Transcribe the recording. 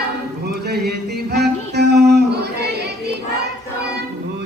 భోజయతి భక్తం.